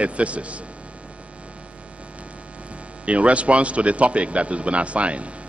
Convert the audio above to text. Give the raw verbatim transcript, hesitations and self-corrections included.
A thesis in response to the topic that has been assigned.